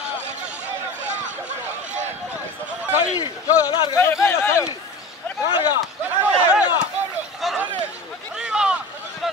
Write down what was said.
Ahí, toda larga, no pierdas ahí. Larga, larga.